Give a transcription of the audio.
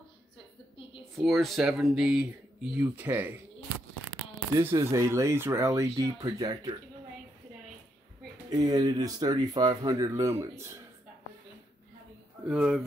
470 UK. This is a laser LED projector, and it is 3,500 lumens.